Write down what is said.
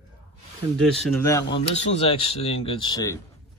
Condition of that one. This one's actually in good shape.